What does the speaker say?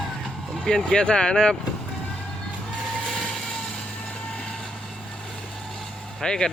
ผมเปลี่ยนเกียร์ช้านะครับ ไถก็